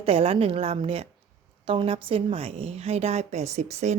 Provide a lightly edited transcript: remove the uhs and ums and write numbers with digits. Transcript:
แต่ละหนึ่งลำเนี่ย ต้องนับเส้นไหมให้ได้ 80 เส้น